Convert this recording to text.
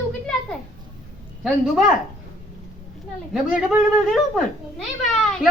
કેટલા થાય? ચંદુબા. કેટલા લે? મેં બધા ડબલ ડબલ કર્યું પણ. નહીં ભાઈ.